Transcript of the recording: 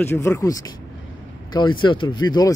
Vrhunski, kao i ceo trg. Vi dolazite.